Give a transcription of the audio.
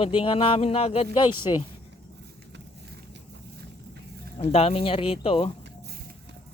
Hindi nga namin na agad, guys, eh. Ang dami niya rito, oh.